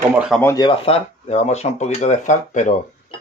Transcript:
Como el jamón lleva sal, le vamos a echar un poquito de sal, pero